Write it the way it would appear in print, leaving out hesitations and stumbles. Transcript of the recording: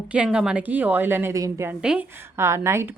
ముఖ్యంగా మనకి ఆయిల్ అనేది ఏంటి అంటే నైట్.